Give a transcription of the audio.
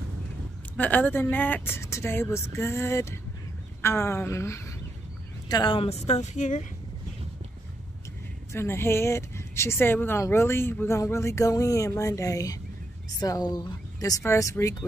But other than that, today was good. Got all my stuff here. Finna head. She said we're gonna really go in Monday. So this first week.